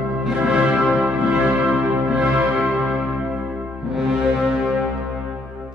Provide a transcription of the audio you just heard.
(no speech)